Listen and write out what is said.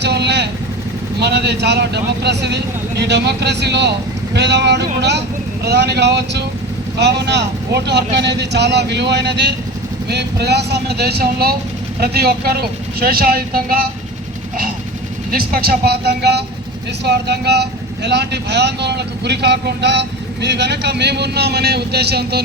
దేశంలోనే మనది చాలా డెమోక్రసీది. ఈ డెమోక్రసీలో పేదవాడు కూడా ప్రధాని కావచ్చు. కావున ఓటు హక్కు అనేది చాలా విలువైనది. మీ ప్రజాస్వామ్య దేశంలో ప్రతి ఒక్కరూ స్వేచ్ఛాయుతంగా, నిష్పక్షపాతంగా, నిస్వార్థంగా, ఎలాంటి భయాందోళనలకు గురి కాకుండా మీ వెనక మేమున్నామనే ఉద్దేశంతో.